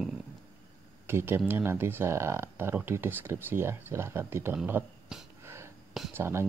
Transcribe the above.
Gcam-nya nanti saya taruh di deskripsi ya, silahkan di-download. Caranya.